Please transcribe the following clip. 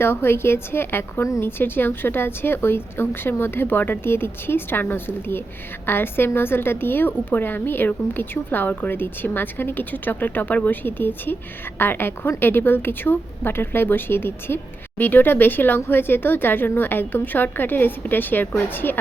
দেওয়া হয়ে গিয়েছে। এখন নিচের যে অংশটা আছে ওই অংশের মধ্যে বর্ডার দিয়ে দিচ্ছি স্টার নজল দিয়ে, আর সেম নজলটা দিয়ে উপরে আমি এরকম কিছু ফ্লাওয়ার করে দিচ্ছি। মাঝখানে কিছু চকলেট টপার বসিয়ে দিয়েছি, আর এখন এডিবল কিছু বাটারফ্লাই বসিয়ে দিচ্ছি। ভিডিওটা বেশি লং হয়ে যেত, যার জন্য একদম শর্টকাটে রেসিপিটা শেয়ার করেছি।